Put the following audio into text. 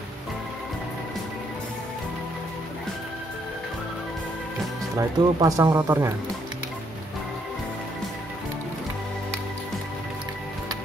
Setelah itu pasang rotornya.